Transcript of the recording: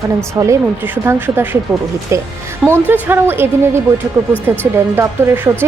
Conference হলে মন্ত্রী সুধাংশু দাসের পৌরোহিত্যে। মন্ত্রী ছাড়াও এদিনের এই বৈঠকে উপস্থিত ছিলেন দপ্তরের সচিব।